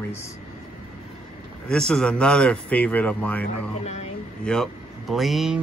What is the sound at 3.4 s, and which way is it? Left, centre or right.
Speech, left.